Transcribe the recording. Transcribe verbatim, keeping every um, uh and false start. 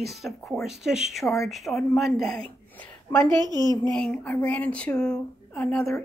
Of course, discharged on Monday. Monday evening, I ran into another